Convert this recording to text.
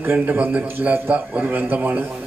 വന്നിട്ടില്ലാത്ത ഒരു ബന്ധമാണ്.